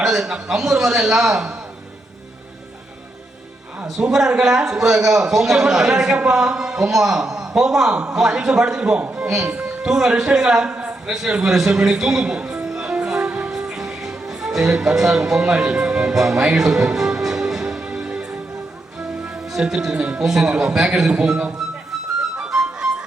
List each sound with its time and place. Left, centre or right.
0.0 s a man's voice: centre
4.1 s a man's voice: centre
9.3 s a man's voice: centre
10.7 s a sound: right
11.0 s a man's voice: centre
12.6 s music: centre
19.2 s a man's voice: centre
22.5 s music: centre